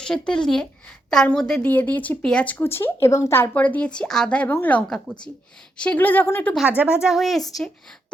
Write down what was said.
সর্ষের তেল দিয়ে তার মধ্যে দিয়ে দিয়েছি পেঁয়াজ কুচি এবং তারপরে দিয়েছি আদা এবং লঙ্কা কুচি। সেগুলো যখন একটু ভাজা ভাজা হয়ে এসছে।